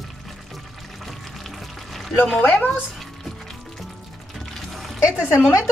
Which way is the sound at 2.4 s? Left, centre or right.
Left.